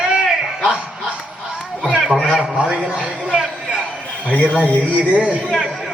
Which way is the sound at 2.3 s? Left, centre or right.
Centre.